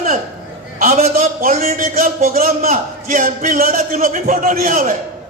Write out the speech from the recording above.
ને. હવે તો પોલિટિકલ પ્રોગ્રામમાં જે એમપી લડે તેનો બી ફોટો નહીં આવે.